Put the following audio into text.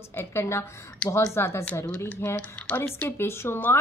Add करना बहुत ज़्यादा ज़रूरी है और इसके बेशुमार।